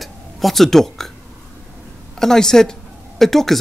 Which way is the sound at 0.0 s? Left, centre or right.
Centre.